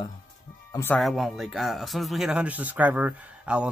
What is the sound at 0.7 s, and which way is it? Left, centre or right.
Speech, centre.